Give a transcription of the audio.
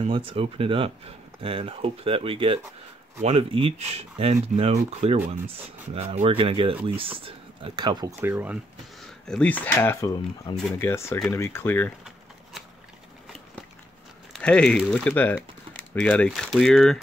And let's open it up and hope that we get one of each and no clear ones. We're going to get at least a couple clear ones. At least half of them, I'm going to guess, are going to be clear. Hey, look at that. We got a clear